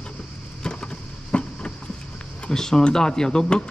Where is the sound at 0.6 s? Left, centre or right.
Left.